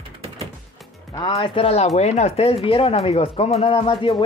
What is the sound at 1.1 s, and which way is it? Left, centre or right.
Speech, centre.